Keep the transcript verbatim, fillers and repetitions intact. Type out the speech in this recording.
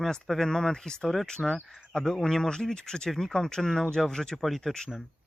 Pewien moment historyczny, aby uniemożliwić przeciwnikom czynny udział w życiu politycznym.